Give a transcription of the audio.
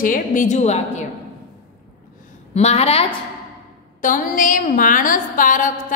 છે બીજું વાક્ય, મહારાજ, તમને માણસ પારખતા.